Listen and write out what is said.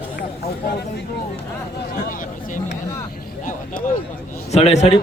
साडेसाडे.